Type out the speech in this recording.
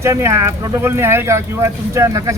हा प्रोटोकॉलनी आहे का किंवा तुमच्या नकाशा?